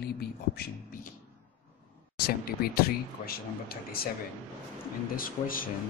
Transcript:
Be option B. SMTP 3, question number 37. In this question,